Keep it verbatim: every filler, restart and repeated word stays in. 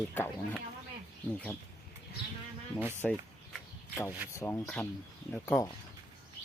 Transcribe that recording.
เก่านะครับ นี่ครับ มอเตอร์ไซค์ เก่าสองคัน แล้วก็